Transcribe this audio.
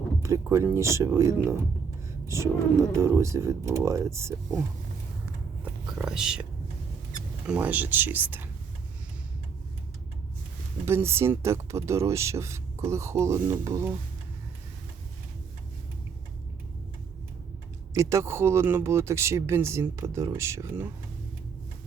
Прикольніше видно, що на дорозі відбувається. О, так краще. Майже чисте. Бензин так подорожчав, коли холодно було. І так холодно було, так ще й бензин подорожчав. Ну.